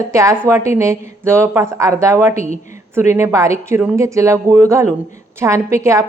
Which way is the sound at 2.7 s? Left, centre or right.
Centre.